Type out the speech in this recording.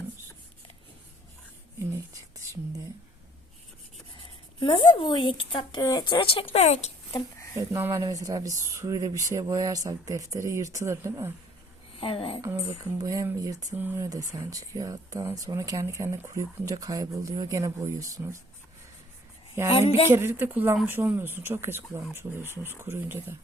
İnek çıktı şimdi. Nasıl bu kitap üretimi çok merak ettim. Evet, normalde mesela biz suyla bir şeye boyarsak defteri yırtılır, değil mi? Evet. Ama bakın bu hem yırtılmıyor, desen çıkıyor hatta sonra kendi kendine kuruyunca kayboluyor, gene boyuyorsunuz. Yani bir kerelik de kullanmış olmuyorsun. Çok kez kullanmış oluyorsunuz kuruyunca da.